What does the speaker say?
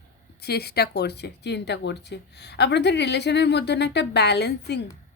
চেষ্টা করছে, চিন্তা করছে। আপনাদের রিলেশনের মধ্যে না একটা ব্যালেন্সিং।